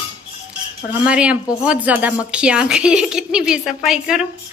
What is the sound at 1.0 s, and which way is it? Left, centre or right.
Speech, centre.